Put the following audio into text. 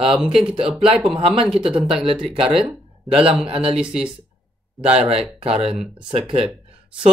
Mungkin kita apply pemahaman kita tentang electric current dalam menganalisis direct current circuit. So,